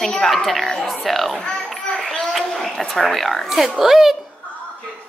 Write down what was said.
Think about dinner, so that's where we are. So good.